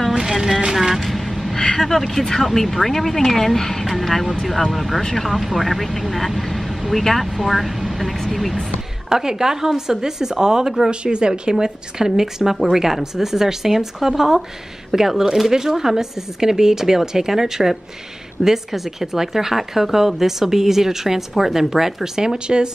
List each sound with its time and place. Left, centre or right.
0.2 s speech: centre
1.0 s vehicle: centre
1.8 s speech: centre
9.1 s speech: centre
10.9 s speech: right